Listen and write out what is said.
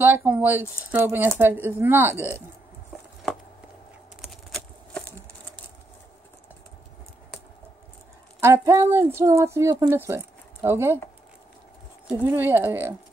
Black and white strobing effect is not good. And apparently this one wants to be opened this way. Okay? So who do we have here?